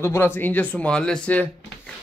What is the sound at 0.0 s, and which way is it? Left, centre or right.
Speech, left.